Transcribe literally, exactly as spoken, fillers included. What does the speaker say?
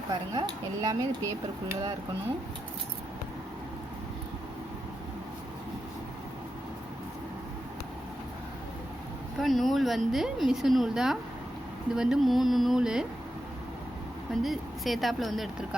பாருங்கள், எல்லாமே இது பேப்பருக்குள்ளே தான் இருக்கணும். இப்போ நூல் வந்து மிசு நூல் தான். இது வந்து மூணு நூல் வந்து சேத்தாப்பில் வந்து எடுத்திருக்காங்க.